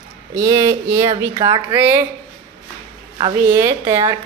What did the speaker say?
ये अभी काट रहे हैं, अभी ये तैयार।